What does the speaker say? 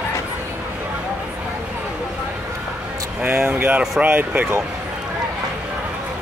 And we got a fried pickle.